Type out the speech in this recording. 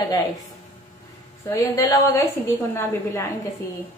Guys. So, yung dalawa guys, hindi ko na bibilangin kasi.